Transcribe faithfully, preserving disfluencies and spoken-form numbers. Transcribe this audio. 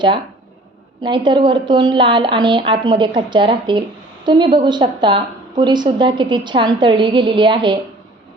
नाहीतर वरतून लाल आणि आतमध्ये कच्च्या राहतील. तुम्ही बघू शकता पुरीसुद्धा किती छान तळली गेलेली आहे.